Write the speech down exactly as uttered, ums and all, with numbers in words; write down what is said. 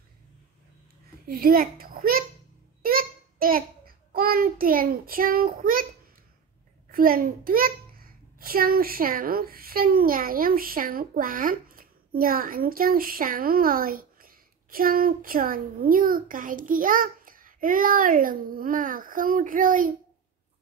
Duyệt khuyết tuyết tuyệt, con thuyền trăng khuyết, truyền thuyết trăng sáng, sân nhà em sáng quá, nhờ ánh trăng sáng ngời, trăng tròn như cái đĩa, lơ lửng mà không rơi.